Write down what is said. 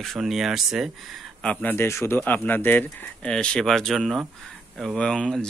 নিয়ে আসছে আপনাদের, শুধু আপনাদের সেবার জন্য। এবং।